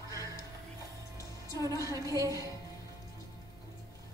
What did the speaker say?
Jonah, I'm here.